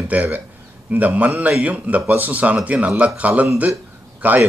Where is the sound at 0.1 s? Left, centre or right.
Right.